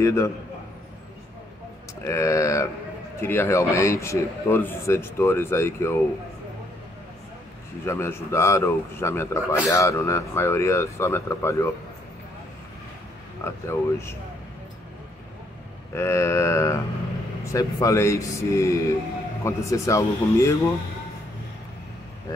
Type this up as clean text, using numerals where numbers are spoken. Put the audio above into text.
Vida. Queria realmente todos os editores aí que já me ajudaram ou que já me atrapalharam, né? A maioria só me atrapalhou até hoje. Sempre falei que se acontecesse algo comigo,